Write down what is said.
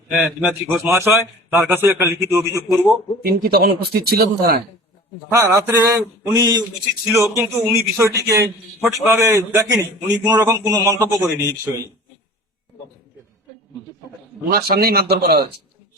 হিমাদ্রি ঘোষ মহাশয়, তার কাছে একটা লিখিত অভিযোগ করব। তিনি কি তখন উপস্থিত ছিলেন থানায়? হ্যাঁ, রাত্রে উনি উচিত ছিল, কিন্তু উনি বিষয়টিকে সঠিকভাবে দেখেনি, উনি কোনো রকম কোনো মন্তব্য করেনি এই বিষয়ে। ওনার সামনেই মারধর করা হয়েছে।